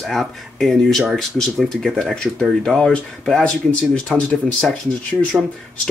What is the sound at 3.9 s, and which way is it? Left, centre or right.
Speech, centre.